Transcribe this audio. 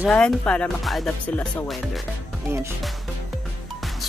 Dyan para maka-adapt sila sa weather. Ayan siya.